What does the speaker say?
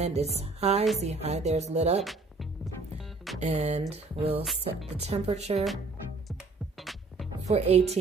And it's high, see high there's lit up. And we'll set the temperature for 18.